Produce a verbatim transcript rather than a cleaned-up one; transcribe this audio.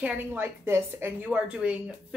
Canning like this and you are doing